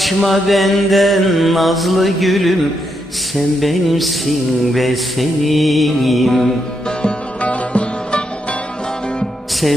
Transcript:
Kaçma benden nazlı gülüm, sen benimsin ben seninim. Sen.